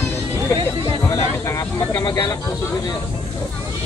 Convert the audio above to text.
Malapit na nga po. Magkamag-anak po siguro yan.